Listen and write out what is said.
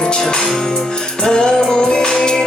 아무.